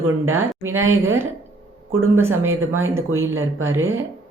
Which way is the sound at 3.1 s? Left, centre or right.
Right.